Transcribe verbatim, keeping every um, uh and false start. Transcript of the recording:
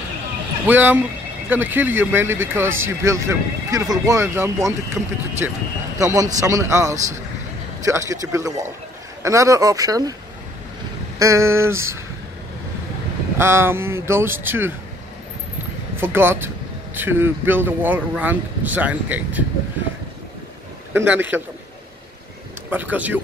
We are gonna kill you mainly because you built a beautiful wall and don't want it competitive. Don't want someone else to ask you to build a wall. Another option is um, those two forgot to build a wall around Zion Gate. And then they killed them. But because you